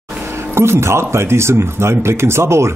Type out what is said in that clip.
Guten Tag bei diesem neuen Blick ins Labor.